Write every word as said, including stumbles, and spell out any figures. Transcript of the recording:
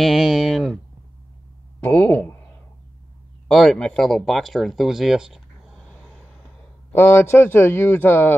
And boom. All right, my fellow Boxster enthusiast. Uh, it says to use uh,